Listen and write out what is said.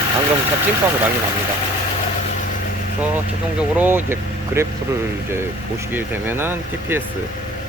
안 그러면 다 찜파고 난리 납니다. 그래서 최종적으로 이제 그래프를 이제 보시게 되면은 TPS.